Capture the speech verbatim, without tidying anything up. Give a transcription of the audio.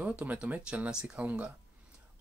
हो तो मैं तुम्हें चलना सिखाऊंगा।